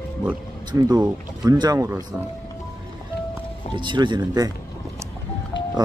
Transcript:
뭐 청도 군장으로서 이렇게 치러지는데.